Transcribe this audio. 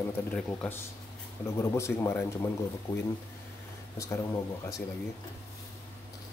Tadi dari kulkas. Udah gue rebus sih kemarin, cuman gue bekuin. Terus sekarang mau gue kasih lagi.